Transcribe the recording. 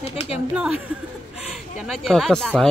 Koj xaiv.